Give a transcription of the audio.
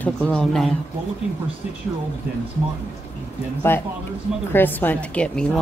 Took a little nap. While looking for 6-year-old Dennis Martin. But Chris went to get me.